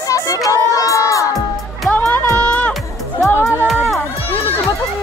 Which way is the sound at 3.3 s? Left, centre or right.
Left.